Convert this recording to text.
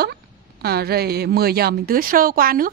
Rồi 10 giờ mình tưới sơ qua nước.